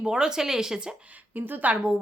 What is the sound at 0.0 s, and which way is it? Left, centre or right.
Speech, centre.